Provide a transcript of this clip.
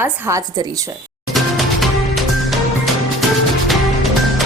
હાથ ધરી છે.